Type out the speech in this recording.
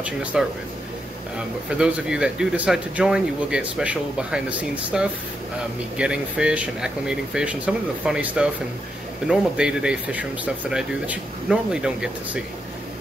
Watching to start with. But for those of you that do decide to join, you will get special behind-the-scenes stuff, me getting fish and acclimating fish, and some of the funny stuff and the normal day-to-day fishroom stuff that I do that you normally don't get to see.